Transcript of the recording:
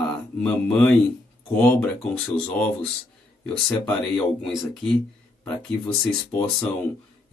Mamãe cobra com seus ovos. Eu separei alguns aqui para que vocês possam.